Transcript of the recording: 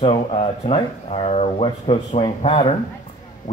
So tonight, our West Coast Swing pattern.